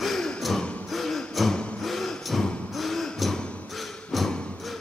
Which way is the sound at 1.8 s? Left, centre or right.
Centre.